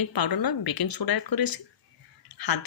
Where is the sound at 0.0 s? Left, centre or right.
Left.